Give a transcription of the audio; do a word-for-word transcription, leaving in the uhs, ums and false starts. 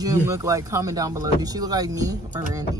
June look like? Comment down below. Does she look like me or Randy?